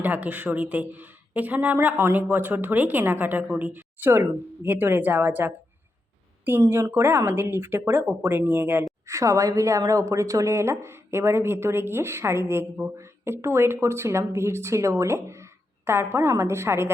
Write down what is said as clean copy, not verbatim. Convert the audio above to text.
ঢাকেশ্বরীতে। এখানে আমরা অনেক বছর ধরেই কেনাকাটা করি। চলুন ভেতরে যাওয়া যাক। তিনজন করে আমাদের লিফটে করে ওপরে নিয়ে গেল। সবাই মিলে আমরা ওপরে চলে এলাম। এবারে ভেতরে গিয়ে শাড়ি দেখব। একটু ওয়েট করছিলাম, ভিড় ছিল বলে। তারপর আমাদের শাড়ি।